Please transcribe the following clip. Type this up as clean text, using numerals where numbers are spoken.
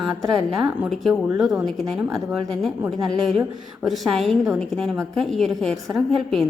മാത്രമല്ല, മുടിക്ക് ഉള്ളു തോന്നിക്കുന്നതിനും അതുപോലെ തന്നെ മുടി നല്ലൊരു ഷൈനിങ് തോന്നിക്കുന്നതിനുമൊക്കെ ഈ ഒരു hair serum help ചെയ്യുന്നു.